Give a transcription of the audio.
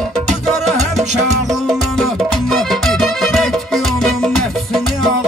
Bu qara həmişə ağılla addım atdı. Etdi onun nəfsini.